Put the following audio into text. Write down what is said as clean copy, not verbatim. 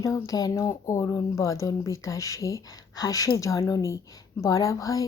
জ্ঞান অরুণ বদন বিকাশে হাসে জননী, বরাভয়।